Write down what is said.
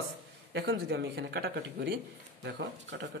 এখন যদি আমি এখানে কাটাকাটি করি, দেখো কাটাকাটি।